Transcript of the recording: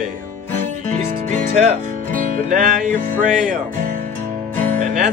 You used to be tough, but now you're frail. And that's